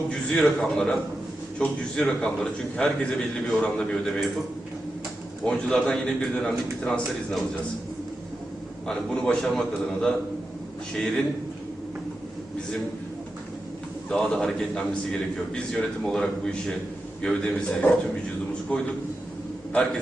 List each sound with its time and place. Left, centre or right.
0.3 s a man's voice: centre
5.5 s a man's voice: centre
8.9 s a man's voice: centre
14.1 s a man's voice: centre